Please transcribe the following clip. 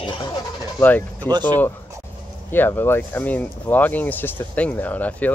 Like, people, yeah, but like, I mean, vlogging is just a thing now, and I feel